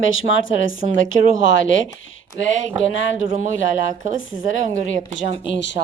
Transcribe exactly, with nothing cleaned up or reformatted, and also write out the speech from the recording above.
beş Mart arasındaki ruh hali ve genel durumuyla alakalı sizlere öngörü yapacağım inşallah.